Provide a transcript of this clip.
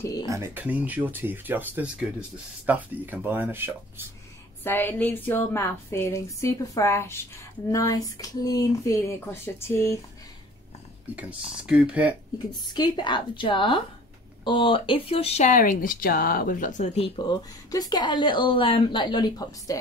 And it cleans your teeth just as good as the stuff that you can buy in the shops. So it leaves your mouth feeling super fresh, nice clean feeling across your teeth. You can scoop it. You can scoop it out the jar, or if you're sharing this jar with lots of other people, just get a little like lollipop stick.